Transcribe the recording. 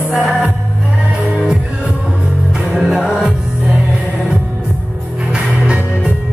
Sign that you will understand.